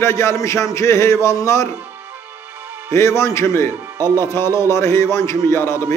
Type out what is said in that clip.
Gəlmişəm ki, heyvanlar heyvan kimi, Allah Teala onları heyvan kimi yaradıb.